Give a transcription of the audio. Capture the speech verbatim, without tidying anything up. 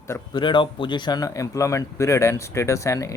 तर period of position, employment period and status and.